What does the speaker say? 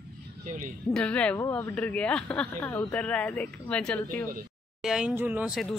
डर रहा है वो, अब डर गया। उतर रहा है, देख मैं चलती हूँ। या इन झूलों से।